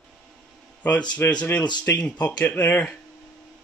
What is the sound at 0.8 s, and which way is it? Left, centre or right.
Speech, left.